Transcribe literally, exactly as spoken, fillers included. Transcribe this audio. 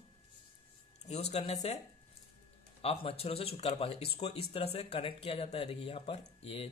Use करने से आप मच्छरों से छुटकारा पा सकते हैं। इसको इस तरह से कनेक्ट किया जाता है। देखिए यहाँ पर ये।